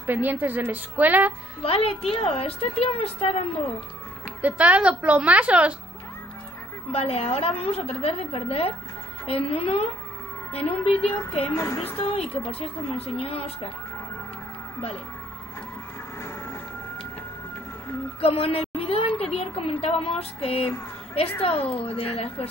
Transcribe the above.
Pendientes de la escuela. Vale, tío, este tío me está dando... Te está dando plomazos. Vale, ahora vamos a tratar de perder en un vídeo que hemos visto y que por cierto me enseñó Oscar. Vale. Como en el vídeo anterior comentábamos que esto de las personas